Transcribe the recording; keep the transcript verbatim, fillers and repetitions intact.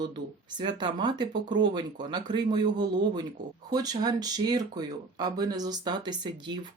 Свята мати покровонько, накрий мою головоньку, хоч ганчіркою, аби не зостатися дівкою.